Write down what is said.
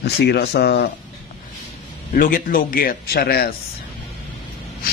Nasira sa lugit-lugit, chares.